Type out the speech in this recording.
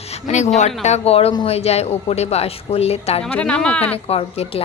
মানে ঘরটা গরম হয়ে যায় ওপরে বাস করলে, তার জন্য ওখানে কর্কগেট।